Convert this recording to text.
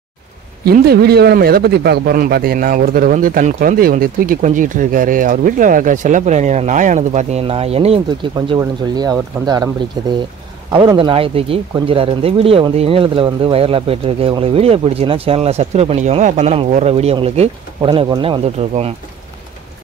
இந்த வீடியோவை நம்ம எதை பற்றி பார்க்க போகிறோம்னு பார்த்தீங்கன்னா, ஒருத்தர் வந்து தன் குழந்தையை வந்து தூக்கி கொஞ்சிக்கிட்டு இருக்காரு. அவர் வீட்டில் இருக்க செல்லப்பிராணியான நாயானது பார்த்தீங்கன்னா என்னையும் தூக்கி கொஞ்ச விடுன்னு சொல்லி அவர்கிட்ட வந்து அடம் பிடிக்குது. அவர் அந்த நாயை தூக்கி கொஞ்சிறாரு. இந்த வீடியோ வந்து இணையதளத்தில் வந்து வைரலாக போயிட்டுருக்கு. உங்களுக்கு வீடியோ பிடிச்சுன்னா சேனலை சப்ஸ்கிரைப் பண்ணிக்கோங்க. அப்போ தான் நம்ம போடுற வீடியோ உங்களுக்கு உடனே உடனே வந்துட்டு இருக்கும்.